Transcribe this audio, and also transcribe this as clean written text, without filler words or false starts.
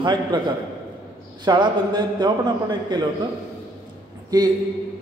हा एक प्रकार आहे. शाळा बंद आहेत तेव्हा पण आपण एक केलं होतं की.